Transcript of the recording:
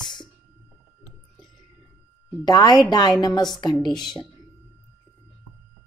Didynamous condition.